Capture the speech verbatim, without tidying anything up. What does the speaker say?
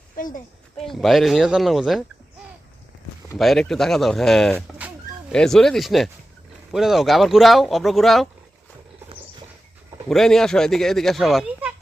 বাইরে নিয়ে যান না বোঝে, বাইরে একটু দেখা দাও। হ্যাঁ, এ জোরে দিস না, পরে দাও। আবার ঘুরাও, অভ্র ঘুরাও, ঘুরাই নিয়ে আসো এদিকে, এদিকে আসো আবার।